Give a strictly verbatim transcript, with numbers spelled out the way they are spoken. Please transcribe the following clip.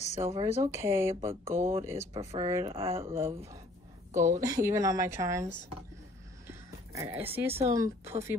Silver is okay, but gold is preferred. I love gold, even on my charms. All right, I see some puffy.